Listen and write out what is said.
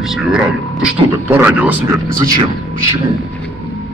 Северана. То что так поранила смерть? И зачем? Почему?